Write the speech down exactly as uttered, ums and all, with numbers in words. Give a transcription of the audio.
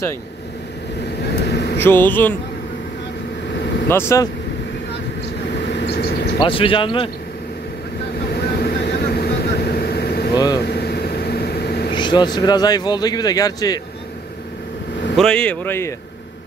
Sen. Şu uzun nasıl? Açmayacaksın mı? Oo. Şurası biraz zayıf olduğu gibi de gerçi burayı iyi, burayı iyi.